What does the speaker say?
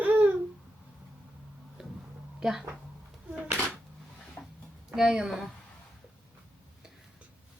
Gel. Gel yanıma.